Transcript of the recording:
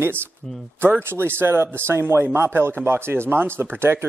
It's virtually set up the same way my Pelican box is. Mine's the Protector.